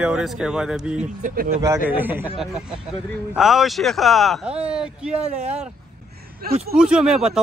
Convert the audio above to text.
और इसके बाद अभी लोग आ गए। आओ शेखा। क्या है यार, कुछ पूछो मैं बताऊं।